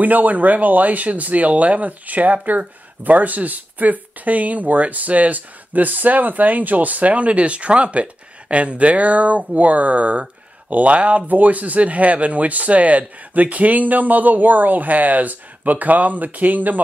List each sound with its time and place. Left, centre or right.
0.0 s speech: right